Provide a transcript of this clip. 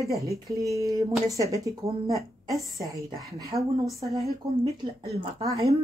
كذلك لمناسبتكم السعيدة. حنحاول نوصلها لكم مثل المطاعم.